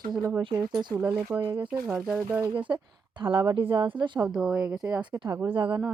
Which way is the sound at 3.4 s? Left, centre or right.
Right.